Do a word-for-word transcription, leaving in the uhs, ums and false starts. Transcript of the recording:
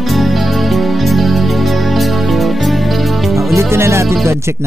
Uh, ulitin na natin doon, check.